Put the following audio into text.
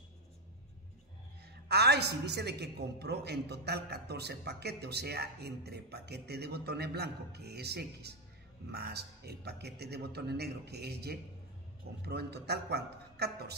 Ay, si dice de que compró en total 14 paquetes, o sea, entre el paquete de botones blancos, que es X, más el paquete de botones negros, que es Y, compró en total, ¿cuánto? 14.